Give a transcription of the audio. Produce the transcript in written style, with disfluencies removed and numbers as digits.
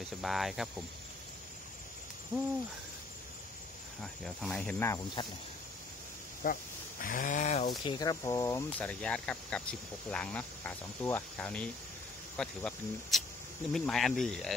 สบายๆครับผม เดี๋ยวทางไหนเห็นหน้าผมชัดเลย ก็ โอเคครับผมสารยาตครับกับ 16 หลังเนาะปลา2ตัวคราวนี้ ก็ถือว่าเป็น นิมิตหมายอันดี